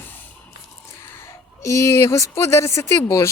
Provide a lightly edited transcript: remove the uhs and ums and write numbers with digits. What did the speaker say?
І господар — це ти, Боже.